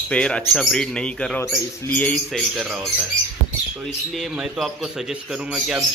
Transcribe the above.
Pair अच्छा breed नहीं कर रहा होता, इसलिए ही सेल कर रहा होता है। तो इसलिए मैं तो आपको सजेस्ट करूँगा कि आप